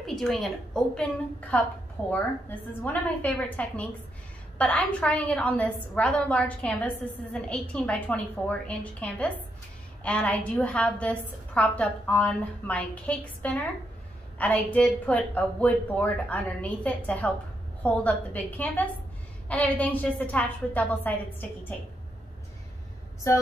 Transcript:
Be doing an open cup pour. This is one of my favorite techniques, but I'm trying it on this rather large canvas. This is an 18 by 24 inch canvas, and I do have this propped up on my cake spinner, and I did put a wood board underneath it to help hold up the big canvas, and everything's just attached with double-sided sticky tape. So